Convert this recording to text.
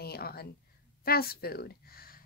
On fast food.